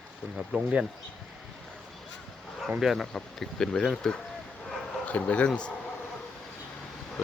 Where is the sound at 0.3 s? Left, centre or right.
Centre.